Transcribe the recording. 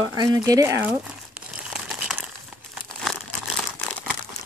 I'm going to get it out.